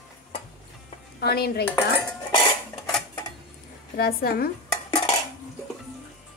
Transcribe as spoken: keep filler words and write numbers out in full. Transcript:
Onion raita, rasam.